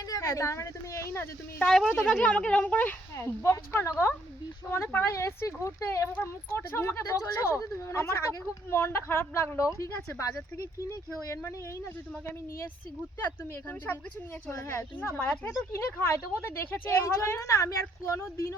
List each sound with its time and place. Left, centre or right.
0.1 s a woman's voice: left
1.5 s speech: centre
3.2 s speech: left
13.1 s speech: left
15.7 s speech: left